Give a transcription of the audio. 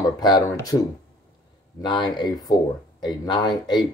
Pattern 2, 9A4. A 9A